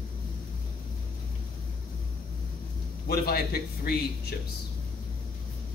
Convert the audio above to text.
What if I had picked 3 chips?